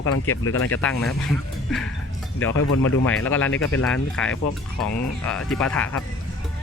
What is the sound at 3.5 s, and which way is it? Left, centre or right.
Speech, left.